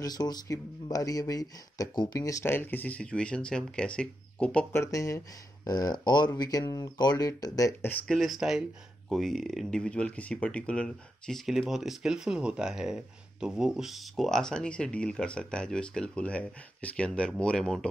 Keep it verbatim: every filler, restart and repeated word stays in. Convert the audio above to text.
Resource की बारी है भाई, the coping style, किसी सिचुएशन से हम कैसे कोप अप करते हैं, और we can call it the skill style। कोई इंडिविजुअल किसी पर्टिकुलर चीज़ के लिए बहुत स्किलफुल होता है तो वो उसको आसानी से डील कर सकता है, जो स्किलफुल है, जिसके अंदर more amount of.